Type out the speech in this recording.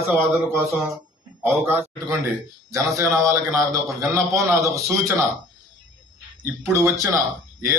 వాదుల కోసం అవకాశం పెట్టుకోండి. జనసేన వాళ్ళకి నాదొక విన్నపం, నాదొక సూచన. ఇప్పుడు వచ్చిన ఏ